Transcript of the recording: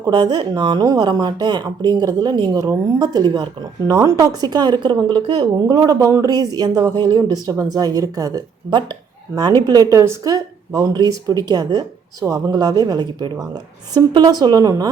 கூடாது, நானும் வரமாட்டேன் அப்படிங்கிறதுல நீங்கள் ரொம்ப தெளிவாக இருக்கணும். நான் டாக்ஸிக்காக இருக்கிறவங்களுக்கு உங்களோட பவுண்ட்ரிஸ் எந்த வகையிலையும் டிஸ்டர்பன்ஸாக இருக்காது. பட் மேனிப்புலேட்டர்ஸ்க்கு பவுண்ட்ரிஸ் பிடிக்காது. ஸோ அவங்களாவே விலகி போயிடுவாங்க. சிம்பிளாக சொல்லணும்னா,